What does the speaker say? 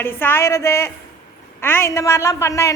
சாயறது, இந்த மாதிரிலாம் பண்ணால்.